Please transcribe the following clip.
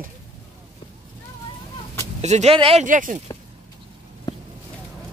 It's a dead end, Jackson.